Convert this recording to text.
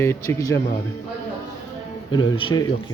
Çekeceğim abi. Öyle şey yok.